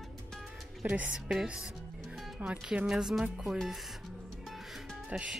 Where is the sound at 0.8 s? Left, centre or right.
Centre.